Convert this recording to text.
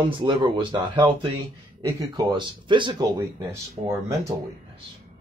One's liver was not healthy, it could cause physical weakness or mental weakness.